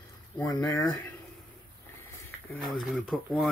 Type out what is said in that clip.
One there, and I was going to put one.